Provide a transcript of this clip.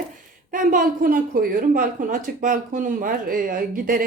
Ben balkona koyuyorum. Balkon, açık balkonum var. Giderek.